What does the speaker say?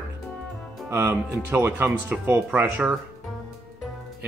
Until it comes to full pressure.